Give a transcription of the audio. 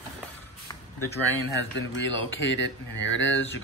The drain has been relocated, and here it is. You